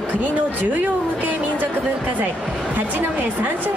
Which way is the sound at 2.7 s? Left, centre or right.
Right.